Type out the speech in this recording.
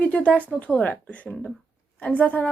Video ders notu olarak düşündüm. Yani zaten.